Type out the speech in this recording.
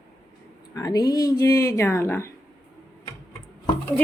আর এই যে জানালা।